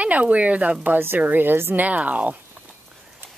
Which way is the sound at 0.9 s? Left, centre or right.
Right.